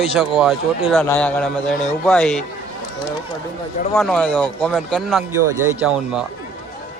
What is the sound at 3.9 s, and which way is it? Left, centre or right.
A man's voice, centre.